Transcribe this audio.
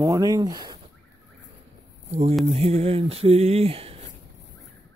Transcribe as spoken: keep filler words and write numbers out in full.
Morning. Go in here and see.